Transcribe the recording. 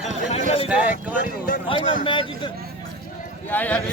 Final match.